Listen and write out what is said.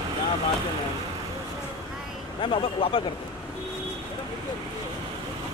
क्या बात है मैम। मैम वापस करते हैं।